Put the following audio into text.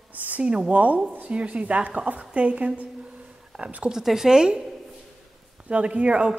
Cine wall. Dus hier zie je het eigenlijk al afgetekend. Dus komt de tv. Zodat ik hier ook.